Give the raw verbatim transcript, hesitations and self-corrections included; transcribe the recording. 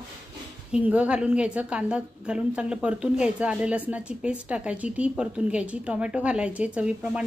हिंग घालून घ्यायचं, कांदा घालून चांगलं परतून घ्यायचं, आलं लसणाची पेस्ट टाकायची, ती परतून घ्यायची, टोमॅटो घालायचे, चवीप्रमाणे.